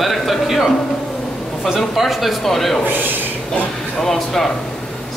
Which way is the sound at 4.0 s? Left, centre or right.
Centre.